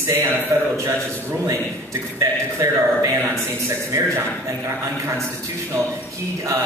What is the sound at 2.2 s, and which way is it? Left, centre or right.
Speech, right.